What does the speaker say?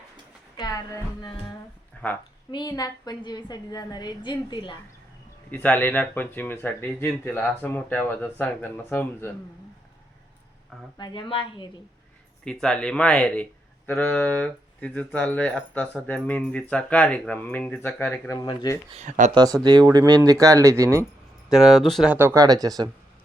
कारण मी नागपंचमीसाठी जाणार आहे जिंतीला. ती चालली नागपंचमीसाठी जिंतीला, असं मोठ्या आवाजात सांगताना समजन. माझ्या माहेरी. ती चालली माहेरी. तर तिचं चाललंय आत्ता सध्या मेहंदीचा कार्यक्रम. मेहंदीचा कार्यक्रम म्हणजे आता सध्या एवढी मेहंदी काढली तिने, तर दुसऱ्या हातावर काढायची असेल.